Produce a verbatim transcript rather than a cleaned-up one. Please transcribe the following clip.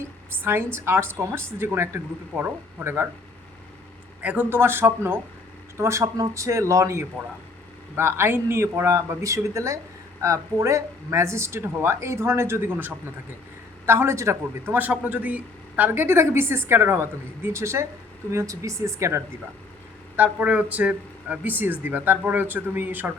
Science, arts, commerce যে কোনো একটা গ্রুপে পড়ো, হোয়াটএভার। এখন তোমার স্বপ্ন তোমার স্বপ্ন হচ্ছে ল নিয়ে পড়া বা আইন নিয়ে পড়া বা বিশ্ববিদ্যালয়ে পড়ে ম্যাজিস্ট্রেট হওয়া, এই ধরনের যদি কোনো স্বপ্ন থাকে তাহলে যেটা করবে, তোমার স্বপ্ন যদি টার্গেটই থাকে বিসিএস ক্যাডার হওয়া, তুমি দিন শেষে তুমি হচ্ছে বিসিএস ক্যাডার দিবা, তারপরে হচ্ছে বিসিএস দিবা, তারপরে হচ্ছে তুমি সরকার।